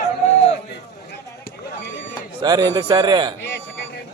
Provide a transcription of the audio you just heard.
Sir, ಹಿಂದಕ್ಕೆ sir.